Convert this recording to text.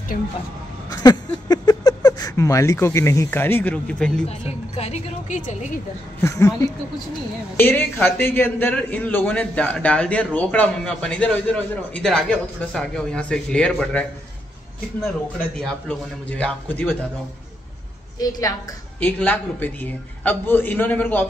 Temper. मालिकों की नहीं, कारीगरों की पहली पसंद। कारीगरों की चलेगी इधर, मालिक तो कुछ नहीं है। मेरे खाते के अंदर इन लोगों ने डाल दिया रोकड़ा। मम्मी अपन इधर आओ, इधर आओ, इधर आओ, इधर आगे आओ, थोड़ा सा आगे आओ, यहाँ से एक लेयर बढ़ रहा है। कितना रोकड़ा दिया आप लोगों ने मुझे, आप खुद ही बता दो। 1 लाख। 1 लाख रुपए दिए। अब इन्होंने मेरे को।